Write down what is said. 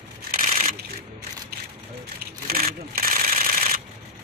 Sige, sige. Ay, sige.